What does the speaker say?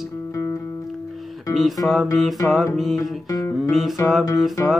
Mi fa mi fa mi mi fa mi fa.